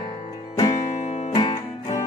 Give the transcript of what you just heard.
(no speech)